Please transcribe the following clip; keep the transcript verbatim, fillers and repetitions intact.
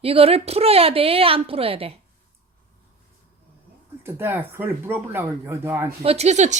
이거를 풀어야 돼, 안 풀어야 돼? 그때 내가 그걸 물어보려고 해, 너한테. 어, 그래서.